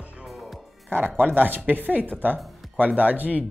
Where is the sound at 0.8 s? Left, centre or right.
Right.